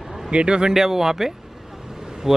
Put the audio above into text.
Gateway of India वो वहाँ पे वो।